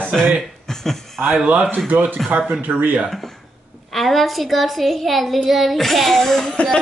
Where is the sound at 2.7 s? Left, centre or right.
Right.